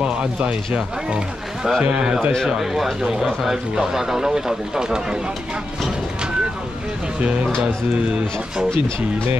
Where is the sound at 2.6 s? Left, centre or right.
Centre.